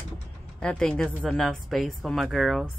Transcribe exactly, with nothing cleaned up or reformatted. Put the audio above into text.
I think this is enough space for my girls.